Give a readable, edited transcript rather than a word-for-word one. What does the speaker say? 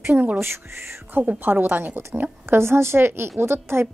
피는 걸로 슉슉 하고 바르고 다니거든요. 그래서 사실 이 우드 타입.